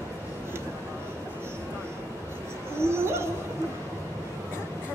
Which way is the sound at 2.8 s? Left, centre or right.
Right.